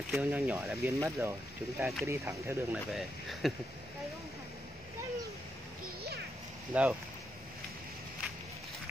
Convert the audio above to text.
Tiêu nho nhỏ đã biến mất rồi, chúng ta cứ đi thẳng theo đường này về. Đâu?